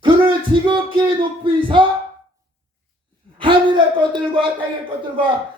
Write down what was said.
그를 지극히 높이사 하늘의 것들과 땅의 것들과.